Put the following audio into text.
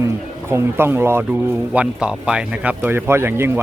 คงต้องรอดูวันต่อไปนะครับ โดยเฉพาะอย่างยิ่งวัน